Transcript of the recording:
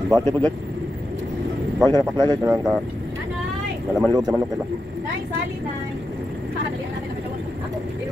Bate po guys. Kaya sa paklay guys, kanang ka malaman loob sa manok guys ba. Nay, sali, nay.